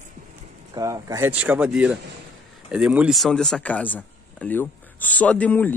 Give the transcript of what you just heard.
Com a retroescavadeira. É demolição dessa casa, valeu? Só demolir.